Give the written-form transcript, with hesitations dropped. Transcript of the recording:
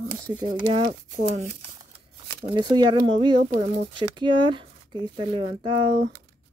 Así que ya con eso ya removido podemos chequear que está levantado.